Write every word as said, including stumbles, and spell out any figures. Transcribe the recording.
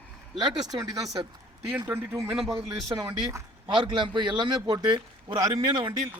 Latest வண்டி தான் sir. TN twenty two மீனம்பாக்கத்தில் register வண்டி. பார்க் லேம்ப்பு எல்லாமே போட்டு ஒரு அருமையான வண்டி.